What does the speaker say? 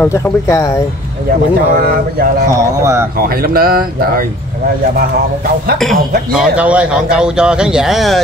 Chắc không biết ca rồi. Bây giờ bà cho, bây giờ là hò không à. Hò hay lắm đó. Trời. Bây giờ bà hò một câu hết hồn hết vía. Hò câu ơi, hò câu cho khán giả.